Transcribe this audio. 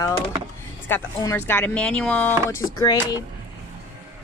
It's got the owner's guide and manual, which is great.